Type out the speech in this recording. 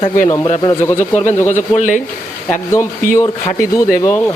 থাকবে, এই নম্বরে আপনারা যোগাযোগ করবেন। যোগাযোগ করলেই একদম পিওর খাঁটি দুধ এবং